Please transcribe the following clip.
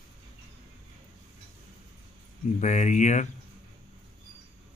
Barrier.